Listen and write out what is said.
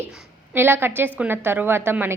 ఇలా కట్ చేసుకున్న తర్వాత మనకి.